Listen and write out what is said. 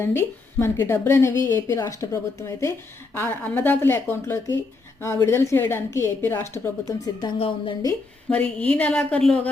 అండి. మనకి డబ్బులు అనేవి ఏపీ రాష్ట్ర ప్రభుత్వం అయితే అన్నదాతల అకౌంట్లోకి విడుదల చేయడానికి ఏపీ రాష్ట్ర ప్రభుత్వం సిద్ధంగా ఉందండి. మరి ఈ నెలాఖరులోగా.